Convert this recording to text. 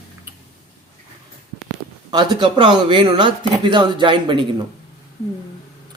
அதுக்கப்புறம் அவங்க வேணும்னா திருப்பி தான் வந்து ஜாயின் பண்ணிக்கணும்.